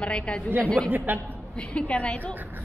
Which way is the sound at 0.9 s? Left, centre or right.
Right.